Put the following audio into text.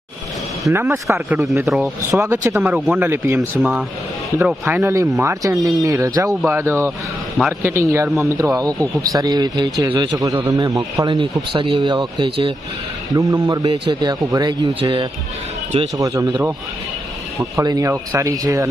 નમસ્કાર ખેડૂત મિત્રો, સ્વાગત છે તમારું ગોંડલ એપીએમસીમાં. મિત્રો, ફાઇનલી માર્ચ એન્ડિંગની રજાઓ બાદ માર્કેટિંગ યાર્ડમાં મિત્રો આવકો ખૂબ સારી એવી થઈ છે. જોઈ શકો છો તમે, મગફળીની ખૂબ સારી એવી આવક થઈ છે. ડૂમ નંબર 2 છે તે આખું ભરાઈ ગયું છે. જોઈ શકો છો મિત્રો, મગફળીની આવક સારી છે.